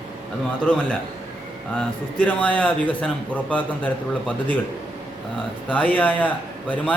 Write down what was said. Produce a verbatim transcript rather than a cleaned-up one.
അതുമാത്രവുമല്ല, സുസ്ഥിരമായ വികസനം ഉറപ്പാക്കുന്ന തരത്തിലുള്ള പദ്ധതികൾ, സ്ഥായിയായ വരുമാനം.